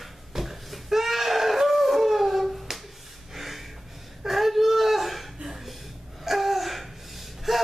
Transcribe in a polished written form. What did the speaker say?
Angela!